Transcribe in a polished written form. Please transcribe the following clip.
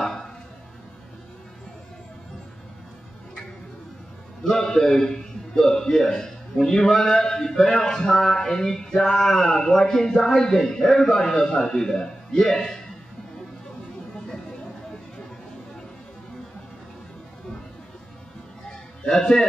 Look, dude. Look, yes. When you run up, you bounce high, and you dive like in diving. Everybody knows how to do that. Yes. That's it.